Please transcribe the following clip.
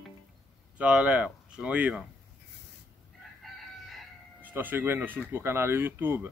Ciao Leo, sono Ivan. Sto seguendo sul tuo canale YouTube.